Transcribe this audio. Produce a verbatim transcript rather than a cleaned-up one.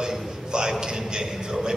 Five, ten games, or maybe.